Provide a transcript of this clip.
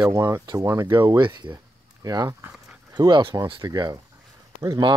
I want to go with you. Yeah? Who else wants to go? Where's Mom?